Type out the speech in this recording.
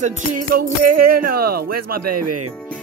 And she's a winner. Where's my baby?